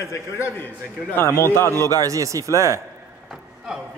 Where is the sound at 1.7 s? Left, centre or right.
Right.